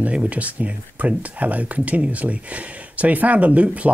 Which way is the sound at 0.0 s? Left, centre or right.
Right.